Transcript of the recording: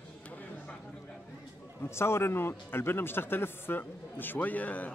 نتصور انه البنه مش تختلف شوية.